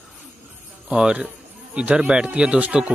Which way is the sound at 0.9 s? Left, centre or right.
Centre.